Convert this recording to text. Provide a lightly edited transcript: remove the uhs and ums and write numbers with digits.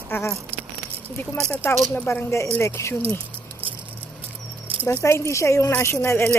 Hindi ko matatawag na barangay election eh. Basta hindi siya yung national election.